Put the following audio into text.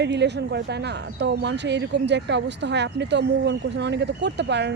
Relation করে, তাই না? তো মানুষের এরকম যে একটা অবস্থা হয়, আপনি তো মুভ অন করছেন, অনেকে তো করতে পারেন।